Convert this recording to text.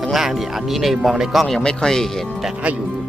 ข้างล่างนี่อันนี้ในมองในกล้องยังไม่ค่อยเห็น แต่ถ้าอยู่